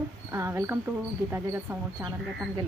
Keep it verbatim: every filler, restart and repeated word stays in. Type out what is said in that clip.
Welcome to Geetha Jagat Savanur ಚಾನಲ್ಗೆ ತಮಗೆಲ್ಲ.